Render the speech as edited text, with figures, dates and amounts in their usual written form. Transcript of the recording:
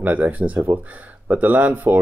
Organization and so forth. But the land for